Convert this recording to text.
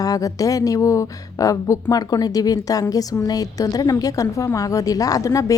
ಆಗುತ್ತೆ. ನೀವು ಬುಕ್ ಮಾಡ್ಕೊಂಡಿದ್ದೀವಿ ಅಂತ ಹಂಗೆ ಸುಮ್ಮನೆ ಇತ್ತು ಅಂದರೆ ನಮಗೆ ಕನ್ಫರ್ಮ್ ಆಗೋದಿಲ್ಲ. ಅದನ್ನು.